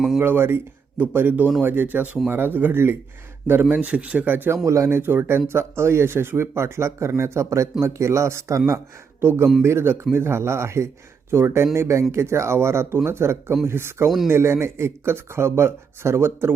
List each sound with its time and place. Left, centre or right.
0.2 s speech: right
4.5 s speech: right
4.9 s speech: right
9.2 s speech: right